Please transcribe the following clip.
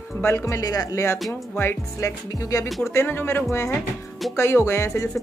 Bulk में ले आती हूँ वाइट स्लैक्स भी, क्योंकि अभी कुर्ते ना जो मेरे हुए हैं वो कई हो गए हैं ऐसे, जैसे।